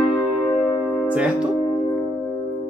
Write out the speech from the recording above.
Certo?